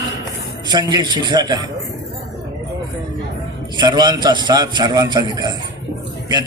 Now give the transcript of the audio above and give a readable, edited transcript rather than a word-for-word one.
संजय शिरसाट आहे. सर्वांचा साथ, सर्वांचा विकास. या.